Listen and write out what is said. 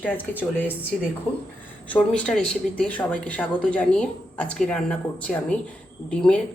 আজকে চলে এসেছি। দেখুন, শর্মিষ্ঠা রেসিপিতে সবাইকে স্বাগত জানিয়ে আজকে রান্না করছি আমি ডিমের।